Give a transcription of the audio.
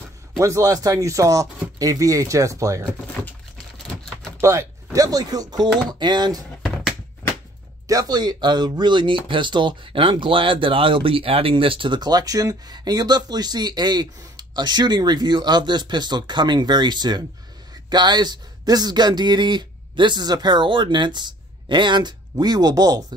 When's the last time you saw a VHS player? But definitely cool and definitely a really neat pistol. And I'm glad that I'll be adding this to the collection. And you'll definitely see a shooting review of this pistol coming very soon. Guys, this is Gun Deity. This is A Pair of Ordnance. And we will both